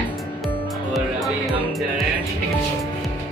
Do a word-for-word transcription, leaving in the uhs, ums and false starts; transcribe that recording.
और अभी हम जा रहे हैं।